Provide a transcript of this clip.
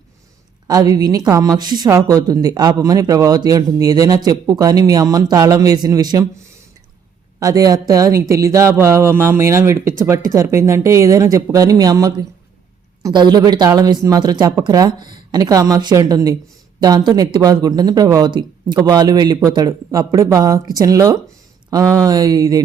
అవి విని కామాక్షి షాక్ అవుతుంది. ఆపమని ప్రభావతి అంటుంది. ఏదైనా చెప్పు, కానీ మీ అమ్మను తాళం వేసిన విషయం అదే అత్త నీకు తెలీదా, మా మీనా విడిపించబట్టి సరిపోయిందంటే ఏదైనా చెప్పు, కానీ మీ అమ్మకి గదిలో పెట్టి తాళం వేసింది మాత్రం చెప్పకరా అని కామాక్షి అంటుంది. దాంతో నెత్తి బాదుకుంటుంది ప్రభావతి. ఇంకా బాలు వెళ్ళిపోతాడు. అప్పుడే కిచెన్లో ఇది.